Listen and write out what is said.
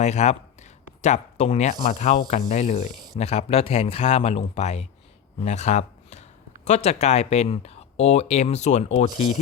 ครับ จับตรงเนี้ยมาเท่ากันได้เลยนะครับ แล้วแทนค่ามาลงไป นะครับ ก็จะกลายเป็น OM ส่วน OT ที่